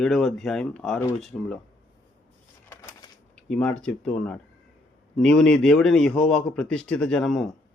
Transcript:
7వ అధ్యాయం 6వ వచనంలో ఈ మాట చెప్తూ ఉన్నాడు. నీవు నీ దేవుడైన యెహోవాకు ప్రతిష్ఠిత జనము.